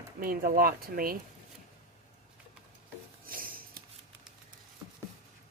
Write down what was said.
Means a lot to me.